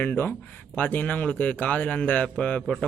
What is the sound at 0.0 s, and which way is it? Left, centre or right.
A man's voice, left.